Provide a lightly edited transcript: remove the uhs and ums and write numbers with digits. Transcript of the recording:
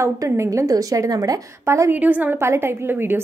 Doubt ഉണ്ടെങ്കിലും തീർച്ചയായിട്ടും നമ്മുടെ പല വീഡിയോസ്, നമ്മൾ പല ടൈപ്പിലുള്ള വീഡിയോസ്.